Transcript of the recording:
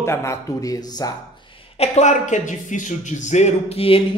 A natureza. É claro que é difícil dizer o que ele